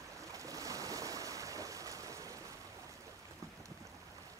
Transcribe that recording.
(no speech)